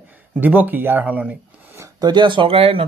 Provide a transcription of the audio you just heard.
দিব কি ইয়াৰ সলনি? তো এতিয়া চৰকাৰে।